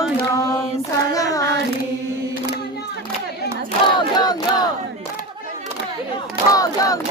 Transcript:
허경영 찬양하리. 허경영, 허경영.